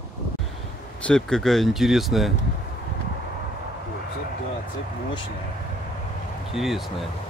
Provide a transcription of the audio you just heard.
Цепь какая интересная. О, цепь, да, цепь мощная. Интересная.